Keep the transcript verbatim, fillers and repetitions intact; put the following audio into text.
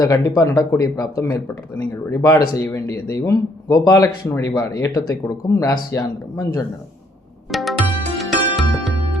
கண்டிப்பாக நடக்கக்கூடிய பிராப்தம் ஏற்படுறது. நீங்கள் வழிபாடு செய்ய வேண்டிய தெய்வம் கோபாலகிருஷ்ணன் வழிபாடு ஏற்றத்தை கொடுக்கும். ராசியா நிறம் மஞ்சள் நிறம்.